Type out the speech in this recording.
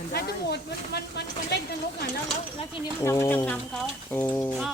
นายตำรวจมันเล่นสนุกอ่ะแล้วทีนี้มันเอามาจำนำเขา โอ้